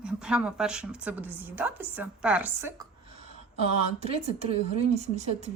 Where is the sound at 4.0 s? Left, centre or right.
Right.